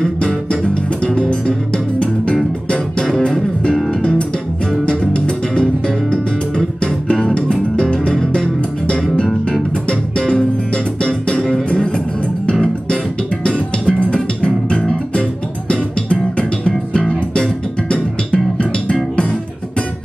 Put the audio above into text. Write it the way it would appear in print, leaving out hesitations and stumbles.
(no speech)